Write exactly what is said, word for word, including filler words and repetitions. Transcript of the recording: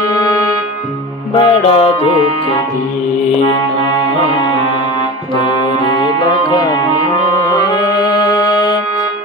बड़ा दुख दीना तोरे लखन।